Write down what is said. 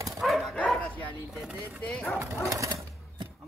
Bueno, acá gracias al intendente.